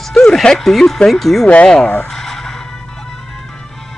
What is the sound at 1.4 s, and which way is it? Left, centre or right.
Speech, left.